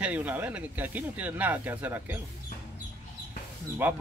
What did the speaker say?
De una vez, que aquí no tiene nada que hacer aquel. Va.